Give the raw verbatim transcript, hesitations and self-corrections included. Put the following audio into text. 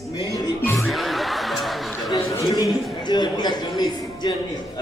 Jenis. Jenis. Jenis.